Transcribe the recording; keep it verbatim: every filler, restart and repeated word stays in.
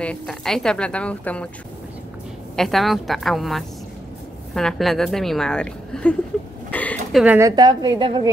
Esta, esta planta me gusta mucho. Esta me gusta aún más. Son las plantas de mi madre. Mi planta estaba feita porque